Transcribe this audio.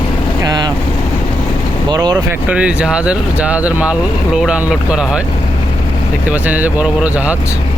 বড় বড় ফ্যাক্টরির জাহাজের মাল লোড আনলোড করা হয়। দেখতে পাচ্ছেন এই যে বড় বড় জাহাজ।